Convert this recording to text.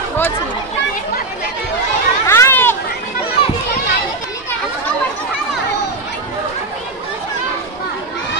बहुत सुंदर।